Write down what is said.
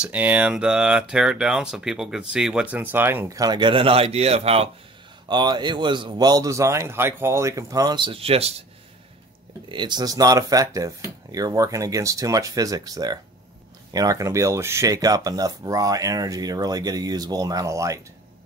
And tear it down so people could see what's inside and kind of get an idea of how it was well designed, high quality components. It's just not effective. You're working against too much physics there. You're not going to be able to shake up enough raw energy to really get a usable amount of light.